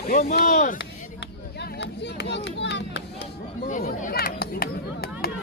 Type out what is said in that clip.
Kom maar!